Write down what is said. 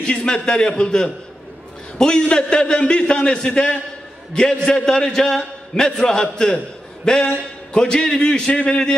Hizmetler yapıldı. Bu hizmetlerden bir tanesi de Gebze-Darıca metro hattı ve Kocaeli Büyükşehir Belediye.